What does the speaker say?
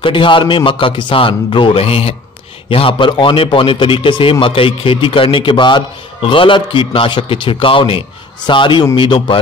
कटिहार में मक्का किसान रो रहे हैं। यहां पर औने पौने तरीके से मकई खेती करने के बाद गलत कीटनाशक के छिड़काव ने सारी उम्मीदों पर।